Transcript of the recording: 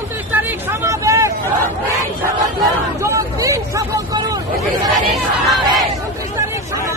29 তারিখ সমাবেশ, যোগ দিন সফল করুন। 29 তারিখ।